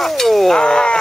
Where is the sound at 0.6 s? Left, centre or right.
Left.